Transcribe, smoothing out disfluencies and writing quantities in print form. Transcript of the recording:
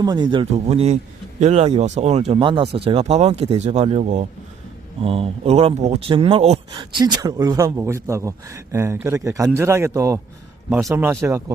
할머니들 두 분이 연락이 와서 오늘 좀 만나서 제가 밥 한 끼 대접하려고 얼굴 한번 보고 정말 진짜로 얼굴 한번 보고 싶다고, 예, 그렇게 간절하게 또 말씀을 하셔갖고.